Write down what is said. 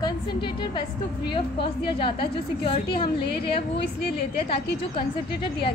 Concentrator वैसे तो free of cost दिया जाता है। जो सिक्योरिटी हम ले रहे हैं वो इसलिए लेते हैं ताकि जो कंसनट्रेटर दिया।